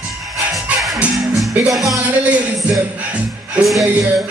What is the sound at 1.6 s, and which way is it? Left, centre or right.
Music, centre.